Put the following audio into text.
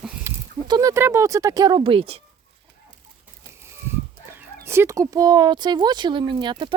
Ну, то не треба оце таке робити. Сітку по цей вочили мені, а тепер.